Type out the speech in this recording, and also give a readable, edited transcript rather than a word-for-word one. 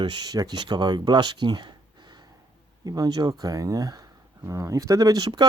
Jakiś kawałek blaszki i będzie ok, nie? No i wtedy będzie szybka.